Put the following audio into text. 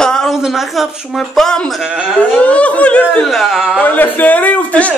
Άρονδε να κάψουμε, πάμε. Έλα. Ο Ελευθερίου.